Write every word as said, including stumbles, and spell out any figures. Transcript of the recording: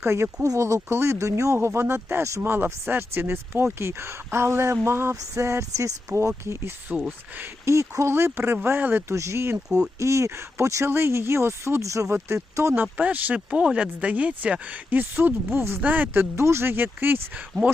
Яку волокли до нього, вона теж мала в серці неспокій, але мав в серці спокій Ісус. І коли привели ту жінку і почали її осуджувати, то на перший погляд, здається, Ісус був, знаєте, дуже якийсь,